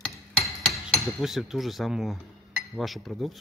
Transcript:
Чтобы, допустим, ту же самую вашу продукцию.